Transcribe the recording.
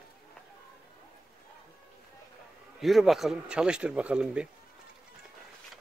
Yürü bakalım, çalıştır bakalım bir.